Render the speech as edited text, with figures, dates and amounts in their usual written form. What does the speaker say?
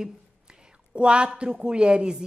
4 colheres.